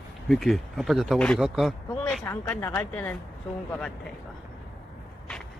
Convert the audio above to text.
미키, 아빠 차 타고 어디 갈까? 동네 잠깐 나갈 때는 좋은 것 같아, 이거.